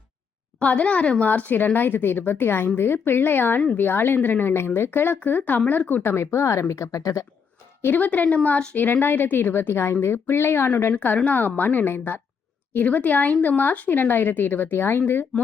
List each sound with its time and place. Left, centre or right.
0.6 s a woman's voice: left
6.0 s speech: left
7.8 s a woman's voice: left
10.9 s speech: left
12.7 s speech: left